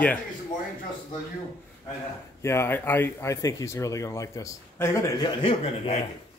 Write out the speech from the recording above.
I think it's more interesting than you. Yeah, I think he's really going to like this. He's gonna like it.